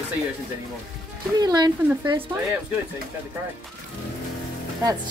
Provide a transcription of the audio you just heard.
Sea urchins anymore. Didn't you learn from the first one? Oh, yeah, it was good. So you showed the crack. That's